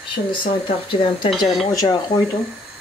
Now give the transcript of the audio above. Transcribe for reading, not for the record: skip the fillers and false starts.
Şimdi sayın takipçilerim, tenceremi ocağa koydum.